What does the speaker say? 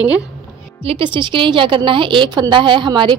Slip stitch के लिए क्या करना है, एक फंदा है हमारे।